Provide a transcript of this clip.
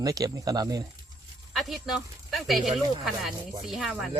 ได้เก็บนี่ขนาดนี้ อาทิตย์เนาะตั้งแต่เห็นลูกขนาดนี้4-5 วัน